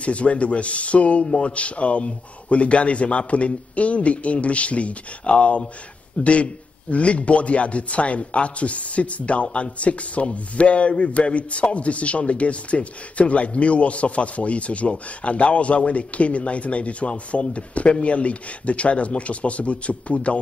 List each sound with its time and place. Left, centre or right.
0.0 s a man's voice: left